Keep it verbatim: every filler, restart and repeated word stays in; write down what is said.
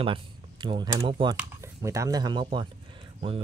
Các bạn, nguồn hai mươi mốt vôn, mười tám đến hai mươi mốt vôn. Mọi người.